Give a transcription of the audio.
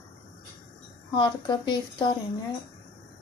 Harika bir iftar yemeği.